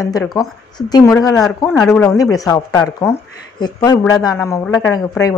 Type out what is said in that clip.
வெந்திருக்கும். சுற்றி முருகலாக இருக்கும், நடுவில் வந்து இப்படி சாஃப்டாக இருக்கும். இப்போ இவ்வளோதான் நம்ம உருளைக்கிழங்கு ஃப்ரை.